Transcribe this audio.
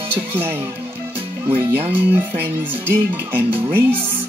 To play, where young friends dig and race.